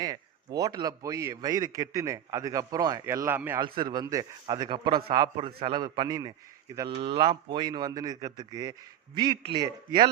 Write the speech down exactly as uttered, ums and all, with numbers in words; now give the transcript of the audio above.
ஹோட்டலில் போய் வயிறு கெட்டுன்னு, அதுக்கப்புறம் எல்லாமே அல்சர் வந்து, அதுக்கப்புறம் சாப்பிட்றது செலவு பண்ணின்னு, இதெல்லாம் போயின்னு வந்துன்னு இருக்கிறதுக்கு வீட்லேயே.